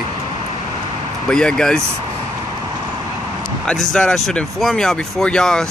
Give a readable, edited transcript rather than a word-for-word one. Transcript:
But yeah, guys, I just thought I should inform y'all before y'all